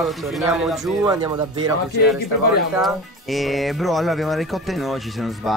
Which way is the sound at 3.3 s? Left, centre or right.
Centre.